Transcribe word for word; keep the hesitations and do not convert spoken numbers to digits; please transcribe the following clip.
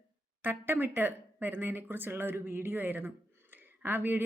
തട്ടമിട്ട് വരുന്നതിനെക്കുറിച്ചുള്ള ഒരു വീഡിയോ ആയിരുന്നു. ആ വീഡിയോ.